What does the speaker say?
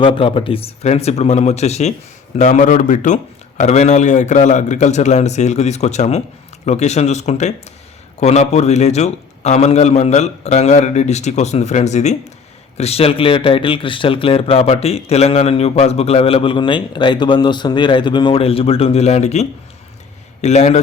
Properties. Friends, ఇప్పుడు మనం వచ్చేసి డామర్ రోడ్ బిట్టు 64 ఎకరాల అగ్రికల్చర్ ల్యాండ్ సేల్కు తీసుకొచ్చాము. లొకేషన్ చూసుకుంటే కోనాపూర్ విలేజ్, ఆమన్గల్ మండల్, రంగారెడ్డి డిస్టిక్ వస్తుంది ఫ్రెండ్స్. ఇది crystal clear title, crystal clear property. Telangana new పాస్బుక్లు అవైలబుల్గా ఉన్నాయి. రైతు బంధు వస్తుంది, రైతు బీమా కూడా ఎలిజిబిలిటీ ఉంది ఈ ల్యాండ్కి. ఈ ల్యాండ్.